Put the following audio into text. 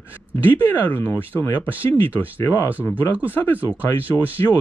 リベラルの人のやっぱ心理としては、その部落差別を解消しよう。